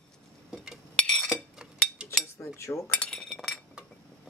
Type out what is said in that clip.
Чесночок.